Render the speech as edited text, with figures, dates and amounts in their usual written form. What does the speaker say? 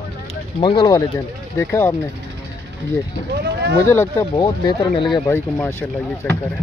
मंगल वाले दिन। देखा आपने, ये मुझे लगता है बहुत बेहतर मिल गया भाई को माशाल्लाह। ये चेक करें।